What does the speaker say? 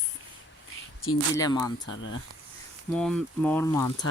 Cincile mantarı, mor mantar.